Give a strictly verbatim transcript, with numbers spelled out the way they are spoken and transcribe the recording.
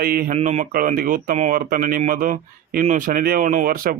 ಹೆಣ್ಣು ಮಕ್ಕಳೊಂದಿಗೆ ಉತ್ತಮ ವರ್ತನೆ ನಿಮ್ಮದು. ಇನ್ನು ಶನಿದೇವನು ವರ್ಷ.